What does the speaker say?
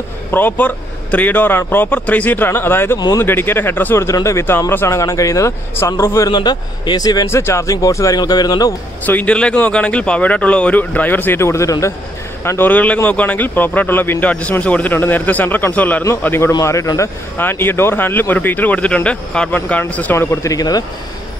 Proper 3 door ആണ്, proper 3 seater ആണ്. അതായത് 3 ഡെഡിക്കേറ്റഡ് ഹെഡ്രസ് കൊടുത്തിട്ടുണ്ട്. വിത്ത് ആംറസ് ആണ് കാണാൻ കഴിയുന്നത്. സൺറൂഫ് വരുന്നുണ്ട്, AC vents, charging ports കാര്യങ്ങളൊക്കെ വരുന്നുണ്ട്. സോ ഇന്റീരിയറിലേക്ക് നോക്കുകയാണെങ്കിൽ പവേർഡായിട്ടുള്ള ഒരു ഡ്രൈവർ സീറ്റ് കൊടുത്തിട്ടുണ്ട്. ആൻഡ് ഡോറുകളിലേക്ക് നോക്കുകയാണെങ്കിൽ പ്രോപ്പറായിട്ടുള്ള വിൻഡോ അഡ്ജസ്റ്റ്മെന്റ്സ് കൊടുത്തിട്ടുണ്ട്. നേരത്തെ സെൻട്രൽ കൺസോളിലായിരുന്നു, അതിങ്ങോട്ട് മാറിയിട്ടുണ്ട്. ആൻഡ് ഈ ഡോർ ഹാൻഡിലും ഒരു ട്വീറ്റർ കൊടുത്തിട്ടുണ്ട്. ഹാർഡ് കാർഡ് സിസ്റ്റമാണ് കൊടുത്തിരിക്കുന്നത്.